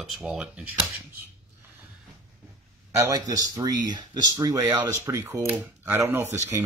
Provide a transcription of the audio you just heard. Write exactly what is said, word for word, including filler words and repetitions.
Wallet instructions. I like this three, this three-way out is pretty cool. I don't know if this came